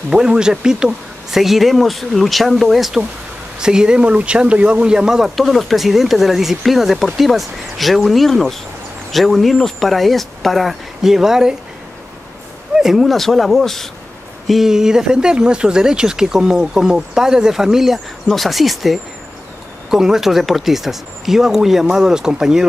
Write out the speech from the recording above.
Vuelvo y repito, seguiremos luchando esto, seguiremos luchando. Yo hago un llamado a todos los presidentes de las disciplinas deportivas, reunirnos para llevar en una sola voz y defender nuestros derechos que como padres de familia nos asiste con nuestros deportistas. Yo hago un llamado a los compañeros.